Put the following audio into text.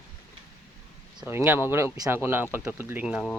So yun nga mga gulay, umpisahan ko na ang pagtutudling ng